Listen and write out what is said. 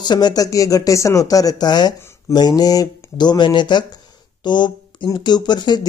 समय तक ये गटेशन होता रहता है, महीने 2 महीने तक, तो इनके ऊपर फिर।